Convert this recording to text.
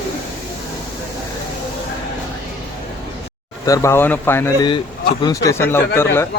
तर भावानं फायनली चिपळूण स्टेशनला उतरलं.